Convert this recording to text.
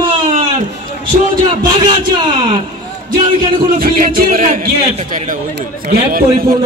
সোজা বাগাচার, যা ওইখানে কোনো ফিল্ডার ছিল না, গ্যাপ পরিপূর্ণ।